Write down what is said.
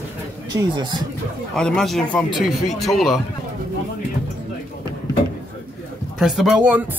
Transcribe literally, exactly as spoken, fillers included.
Jesus. I'd imagine if I'm two feet taller. Press the bell once.